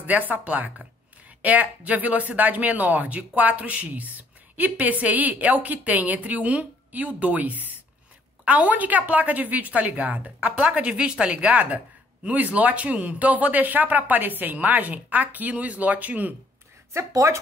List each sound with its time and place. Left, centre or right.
0.0 s speech: right
16.9 s speech: right